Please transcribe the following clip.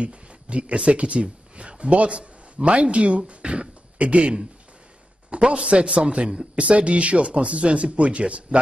The executive. But mind you, again, Prof said something. He said the issue of constituency projects, that